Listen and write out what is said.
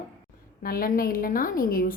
நல்லெண்ணெய் இல்லைன்னா நீங்கள் யூஸ்.